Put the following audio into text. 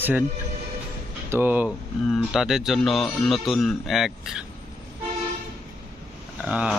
তো তাদের জন্য নতুন এক।